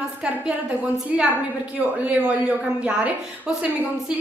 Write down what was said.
Scarpiera da consigliarmi, perché io le voglio cambiare, o se mi consigliate.